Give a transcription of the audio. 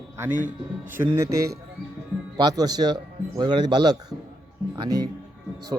आणि 0 ते 5 वर्ष वयोगटातील बालक आणि.